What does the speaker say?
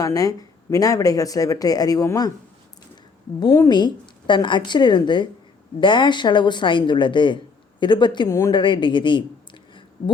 வினா விடைகள் சிலவற்றை அறிவோமா? பூமி தன் அச்சிலிருந்து டேஷ் அளவு சாய்ந்துள்ளது. 23.5 டிகிரி.